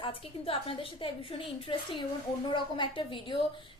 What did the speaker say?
আজকে কিন্তু আপনাদের সাথে ভীষণই ইন্টারেস্টিং এবং অন্যরকম একটা ভিডিও।